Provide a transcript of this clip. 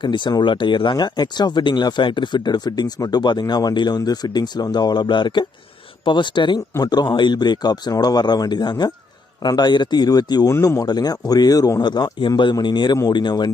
Condition உள்ள tyre தாங்க. Extra ஃபிட்டிங்கில் factory fitted fittings மட்டும் பார்த்தீங்கன்னா வண்டியில் வந்து ஃபிட்டிங்ஸில் வந்து அவைலபிளாக இருக்குது. பவர் ஸ்டேரிங் மற்றும் ஆயில் பிரேக் ஆப்ஷனோட வர்ற வண்டி தாங்க. 2021 மாடலுங்க. ஒரே ஒரு ஓனர் தான். 80 மணி நேரம் ஓடின வண்டி.